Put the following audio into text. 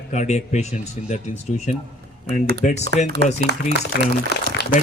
Cardiac patients in that institution, and the bed strength was increased from bed.